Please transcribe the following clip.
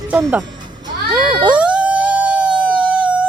쩐다.